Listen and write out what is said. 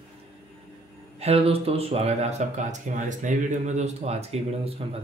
Hello दोस्तों, स्वागत है आप सबका आज की हमारी इस नई वीडियो में। दोस्तों आज की वीडियो में।